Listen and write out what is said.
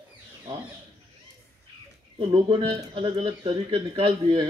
हाँ, तो लोगों ने अलग अलग तरीके निकाल दिए हैं।